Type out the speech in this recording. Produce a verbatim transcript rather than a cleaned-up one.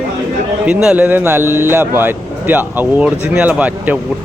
പിന്നെ അല്ലത് നല്ല വറ്റ, ഒറിജിനൽ വറ്റ.